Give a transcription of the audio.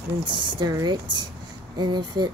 Then stir it, and if it